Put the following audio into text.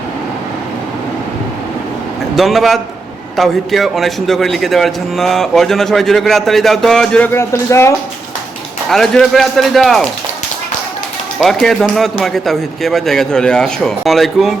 ধন্যবাদ তাওহিদকে অনেক সুন্দর করে লিখে দেওয়ার জন্য। ওর জন্য সবাই জোরে করে হাততালি দাও তো, জোরে করে হাততালি দাও, আরো জোরে করে হাততালি দাও। ওকে, ধন্যবাদ তোমাকে তাওহিদকে। এবার জায়গা চলে আসো। আসসালামু আলাইকুম।